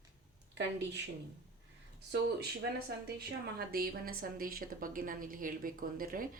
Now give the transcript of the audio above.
Conditioning. So ಶಿವನ ಸಂದೇಶ, ಮಹಾದೇವನ ಸಂದೇಶದ ಬಗ್ಗೆ ನಾನು ಇಲ್ಲಿ ಹೇಳಬೇಕು ಅಂದರೆ.